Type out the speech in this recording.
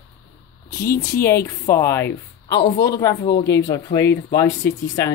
GTA 5. Out of all the Grand Theft Auto games I played, Vice City, San